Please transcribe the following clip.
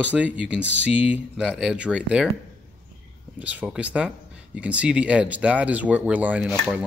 You can see that edge right there. Just focus that. You can see the edge. That is what we're lining up our